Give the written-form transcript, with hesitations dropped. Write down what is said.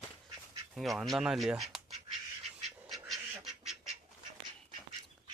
இங்கே வந்தானா இல்லையா?